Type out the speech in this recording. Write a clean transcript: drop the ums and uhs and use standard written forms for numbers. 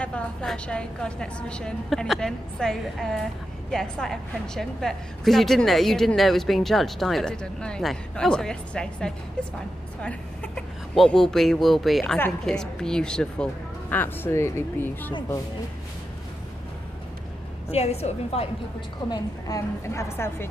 Ever flower show, garden exhibition, anything. So yeah, slight apprehension, but because you didn't know it was being judged either. I didn't, no. No. Not until yesterday. So it's fine. It's fine. What will be will be. Exactly. I think it's beautiful, absolutely beautiful. So yeah, we're sort of inviting people to come in and have a selfie.